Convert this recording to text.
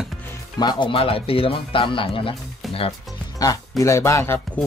มาออกมาหลายปีแล้วมั้งตามหนังอะนะครับอ่ะมีอะไรบ้างครับคู่